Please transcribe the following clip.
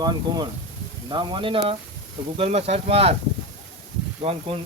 Don કોણ ના માને ને તો ગૂગલમાં સર્ચ માર, ડોન કોણ.